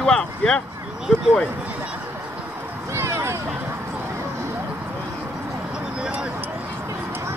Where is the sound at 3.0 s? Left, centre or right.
Right.